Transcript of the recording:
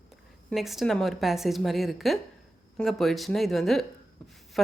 Next நம்ம ஒரு passage மாதிரி இருக்குது. அங்கே போயிடுச்சுன்னா இது வந்து.